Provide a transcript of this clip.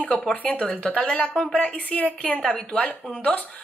5% del total de la compra y si eres cliente habitual un 2%.